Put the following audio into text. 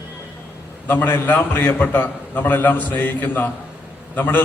നമ്മുടെ എല്ലാം പ്രിയപ്പെട്ട, നമ്മളെല്ലാം സ്നേഹിക്കുന്ന നമ്മുടെ